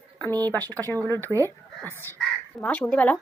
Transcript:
আমি এই বাসন কাসনগুলো ধুয়ে আসছি। মা সন্ধেবেলা।